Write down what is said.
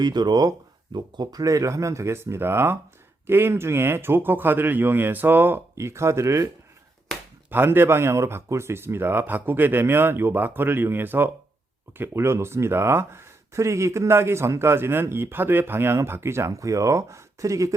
보이도록 놓고 플레이를 하면 되겠습니다. 게임 중에 조커 카드를 이용해서 이 카드를 반대 방향으로 바꿀 수 있습니다. 바꾸게 되면 이 마커를 이용해서 이렇게 올려놓습니다. 트릭이 끝나기 전까지는 이 파도의 방향은 바뀌지 않고요. 트릭이